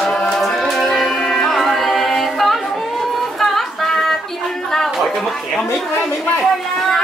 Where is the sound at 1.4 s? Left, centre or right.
Centre.